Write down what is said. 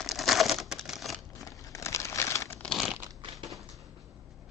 (no speech)